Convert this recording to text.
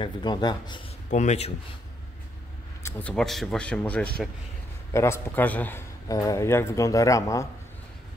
Jak wygląda po myciu. Zobaczcie, właśnie może jeszcze raz pokażę, jak wygląda rama.